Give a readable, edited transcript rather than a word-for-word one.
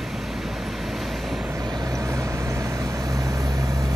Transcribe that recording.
(no speech)